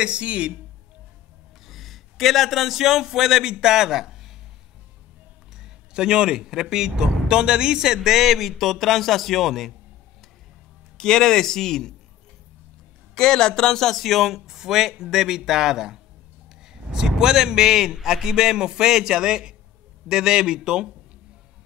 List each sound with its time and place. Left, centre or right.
0.0 s speech: right
1.7 s a man's voice: centre
5.6 s a man's voice: centre
11.0 s speech: centre
13.1 s speech: centre